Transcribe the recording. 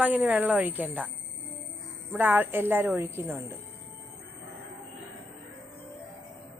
അങ്ങനെ വെള്ളം ഒഴിക്കണ്ട, ഇവിടെ എല്ലാവരും ഒഴിക്കുന്നുണ്ട്.